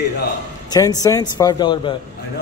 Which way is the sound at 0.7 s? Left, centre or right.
Centre.